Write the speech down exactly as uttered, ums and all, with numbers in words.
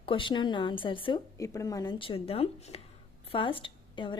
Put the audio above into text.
Question and answers ఇప్పుడు మనం చూద్దాం. ఫస్ట్ ఎవరు.